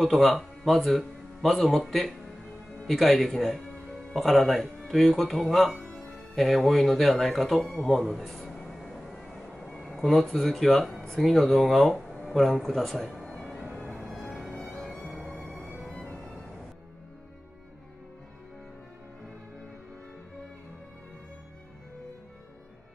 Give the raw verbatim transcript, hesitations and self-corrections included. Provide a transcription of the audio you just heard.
ことがまず、まずもって理解できない、わからないということが、えー、多いのではないかと思うのです。この続きは次の動画をご覧ください。